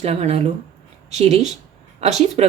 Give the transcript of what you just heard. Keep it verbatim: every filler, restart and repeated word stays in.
म्हणालो, शिरीष, अशीच.